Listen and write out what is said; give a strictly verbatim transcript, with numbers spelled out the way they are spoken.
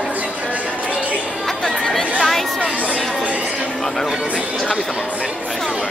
あと自分と相性のいい。あ、なるほどね。神様のね、相性が。